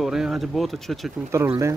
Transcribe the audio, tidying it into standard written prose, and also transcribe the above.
हो रहे हैं आज, बहुत अच्छे अच्छे कबूतर उड़ रहे हैं।